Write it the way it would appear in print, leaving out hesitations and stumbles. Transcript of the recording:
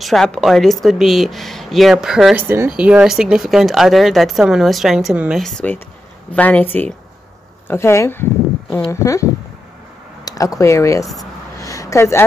Trap, or this could be your person, your significant other that someone was trying to mess with. Vanity. Okay? Aquarius. Because